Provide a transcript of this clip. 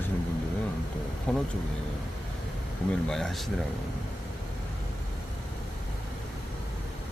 하시는 분들은 또 코너 쪽에 구매를 많이 하시더라고요.